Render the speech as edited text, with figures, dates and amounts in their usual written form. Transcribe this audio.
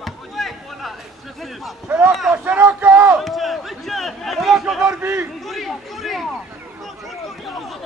Szeroko, szeroko! Szeroko, Gorbi!